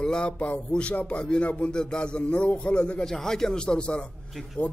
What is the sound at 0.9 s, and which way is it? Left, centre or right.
A man's voice, left.